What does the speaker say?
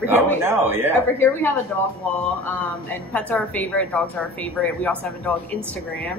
Oh, no, yeah. Over here we have a dog wall, and pets are our favorite, dogs are our favorite. We also have a dog Instagram.